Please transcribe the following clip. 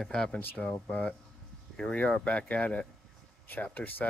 Happened still, but here we are back at it. Chapter 7.